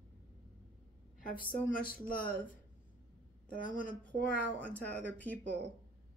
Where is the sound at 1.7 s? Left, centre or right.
Left.